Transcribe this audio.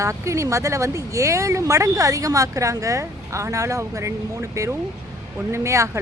அக்கினி மதலை வந்து 7 மடங்கு அதிகமாக்குறாங்க. ஆனாலும் அவங்க 2-3 பேரும் ஒன்றுமே ஆகலை.